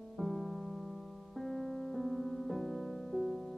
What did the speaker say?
(no speech)